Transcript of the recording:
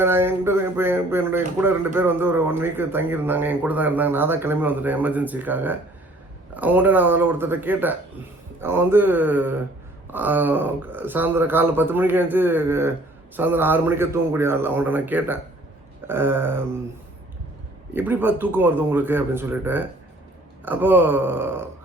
நான் என்கிட்ட இப்போ என்னுடைய கூட ரெண்டு பேர் வந்து ஒரு 1 வீக் தங்கியிருந்தாங்க. என் கூட தான் இருந்தாங்க. நான் தான் கிளம்பி வந்துட்டேன் எமர்ஜென்சிக்காக. அவங்கள்ட்ட நான் அதில் ஒருத்தர்கிட்ட கேட்டேன். அவன் வந்து சாயந்தரம் காலைல 10 மணிக்கு எழுந்து சாயந்தரம் 6 மணிக்கே தூங்கக்கூடிய ஆள். அவங்கள்ட்ட நான் கேட்டேன், எப்படிப்பா தூக்கம் வருது உங்களுக்கு அப்படின்னு சொல்லிட்டு. அப்போது